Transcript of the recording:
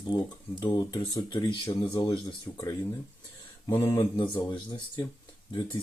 Блок до 300-річчя незалежності України, Монумент Незалежності.